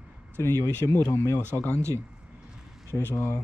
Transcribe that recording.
这里有一些木头没有烧干净，所以说。